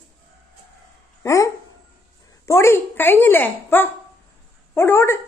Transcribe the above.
പോടി, കഴിഞ്ഞില്ലേ? പോ, ഓട് ഓട്.